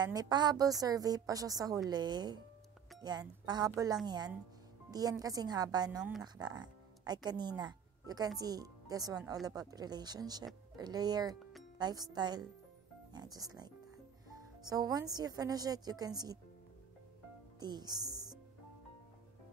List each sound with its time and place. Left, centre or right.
0.0 s a woman's voice: centre
17.6 s speech: centre